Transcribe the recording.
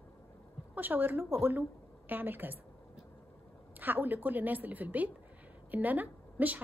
واشاور له وأقول له اعمل كذا. هقول لكل الناس اللي في البيت ان أنا مش.